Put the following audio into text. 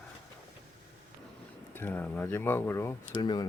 자, 마지막으로 설명을.